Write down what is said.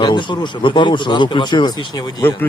Я не порушив. Пред'явіть, Ви порушили, ви будь ласка, ваше включили. Ви посвідчення водія.